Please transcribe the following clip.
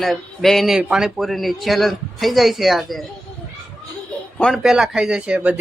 બેની પાણીપુરીની ચેલેન્જ થઈ જાય છે આજે. કોણ પેલા ખાઈ જશે બધી?